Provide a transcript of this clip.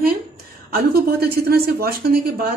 आलू को बहुत अच्छी तरह से वॉश करने के बाद।